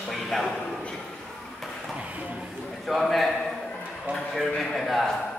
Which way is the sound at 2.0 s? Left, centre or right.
Right.